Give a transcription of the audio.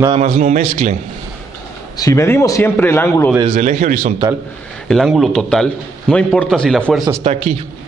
Nada más no mezclen. Si medimos siempre el ángulo desde el eje horizontal, el ángulo total, no importa si la fuerza está aquí.